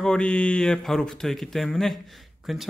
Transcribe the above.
거리에 바로 붙어 있기 때문에 근처.